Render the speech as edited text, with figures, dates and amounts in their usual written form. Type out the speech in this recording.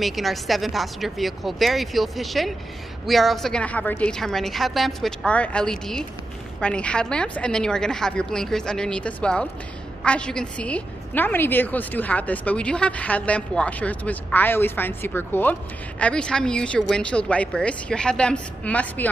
Making our 7-passenger vehicle very fuel efficient. We are also going to have our daytime running headlamps, which are LED running headlamps, and then you are going to have your blinkers underneath as well. As you can see, not many vehicles do have this, but we do have headlamp washers, which I always find super cool. Every time you use your windshield wipers, your headlamps must be